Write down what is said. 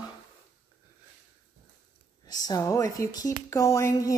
So if you keep going